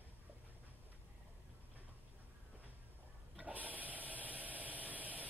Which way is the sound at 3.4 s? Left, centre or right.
Right.